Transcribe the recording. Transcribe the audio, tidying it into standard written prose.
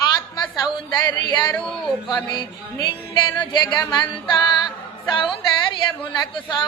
ఆత్మ సౌందర్య రూపమే నిండెను జగమంతా, సౌందర్యమునకు.